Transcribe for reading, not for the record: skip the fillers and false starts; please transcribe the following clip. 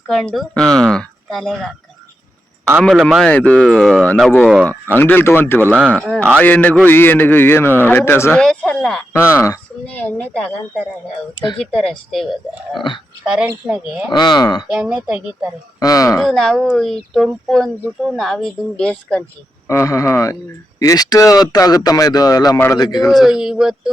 ಕೊಂಡು ತಲೆಗೆ ಹಾಕ. ಆಮೇಲಮ್ಮ, ಇದು ನಾವು ಅಂಗಡಿಯಲ್ಲಿ ತಗೊಂತೀವಲ್ಲ, ಆ ಎಣ್ಣೆಗೂ ಈ ಎಣ್ಣೆಗೂ ಏನು ವ್ಯತ್ಯಾಸ? ಬೇಸಲ್ಲ. ಸುಮ್ನೆ ಎಣ್ಣೆ ತಗಂತಾರ, ತೆಗಿತಾರ ಅಷ್ಟೇ. ಇವಾಗ ಕರೆಂಟ್ನಾಗೆ ಎಣ್ಣೆ ತೆಗಿತಾರೆ. ಇದು ನಾವು ಈ ತಂಪು ಅಂದ್ಬಿಟ್ಟು ನಾವ್ ಇದನ್ನ ಬೇಸ್ಕಂತೀವಿ. ಹಾ ಹಾ ಹಾ ಎಷ್ಟು ಹೊತ್ತಾಗುತ್ತಮ್ಮ ಇದು ಎಲ್ಲ ಮಾಡೋದಕ್ಕೆ ಕೆಲಸ? ಇದು ಇವತ್ತು.